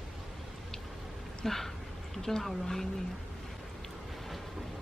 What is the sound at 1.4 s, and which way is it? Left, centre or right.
A woman's voice, centre.